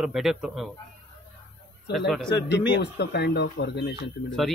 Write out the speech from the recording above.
Better. So like Sir, तुम्ही kind of organization तुम्ही Sorry?